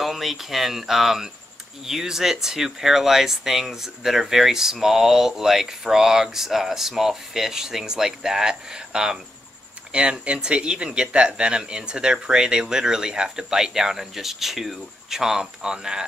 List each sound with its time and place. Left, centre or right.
0.0 s speech: centre